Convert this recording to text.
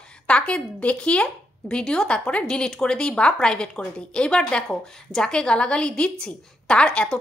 তাকে দেখিয়ে ভিডিও তারপরে ডিলিট করে দিই বা প্রাইভেট করে দিই। এইবার দেখো, যাকে গালাগালি দিচ্ছি তার এত।